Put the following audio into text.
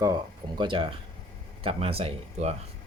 ก็ผมก็จะ กลับมาใส่ตัว